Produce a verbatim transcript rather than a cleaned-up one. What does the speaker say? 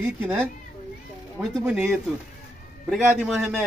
Chique, né? Muito bonito. Obrigado, irmã Remédio.